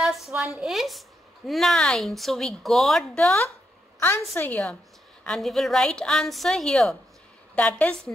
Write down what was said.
Plus 1 is 9. So we got the answer here and we will write answer here. That is